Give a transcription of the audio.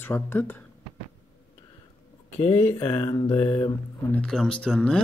Constructed. Okay, and when it comes to